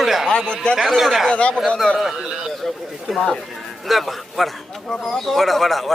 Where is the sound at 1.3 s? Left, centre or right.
Left.